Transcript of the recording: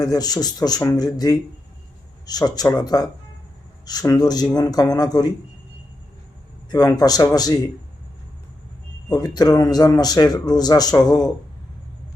এদের সুস্থ সমৃদ্ধি, সচ্ছলতা, সুন্দর জীবন কামনা করি এবং পাশাপাশি পবিত্র রমজান মাসের রোজা সহ।